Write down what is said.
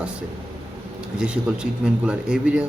আছে, যে সকল ট্রিটমেন্টগুলোর এভিডেন্স।